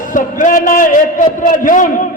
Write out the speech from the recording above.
सगळ्यांना एकत्र घेऊन.